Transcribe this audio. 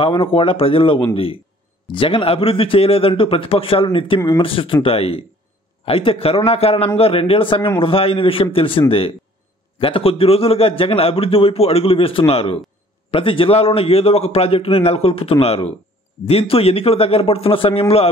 భావన కూడా ప్రజల్లో ఉంది. జగన్ అభివృద్ధి చేయలేదంటూ ప్రతిపక్షాలు నిత్యం విమర్శిస్తుంటాయి. అయితే కరోనా కారణంగా 2 ఏళ్ల సమయం వృధా అయిన విషయం తెలిసిందే. గత కొద్ది రోజులుగా జగన్ అభివృద్ధి వైపు అడుగులు వేస్తున్నారు. ప్రతి జిల్లాలోనూ ఏదో ఒక ప్రాజెక్టుని నెలకొల్పుతున్నారు. దీంతో ఎన్నికలు దగ్గర పడుతున్న సమయంలో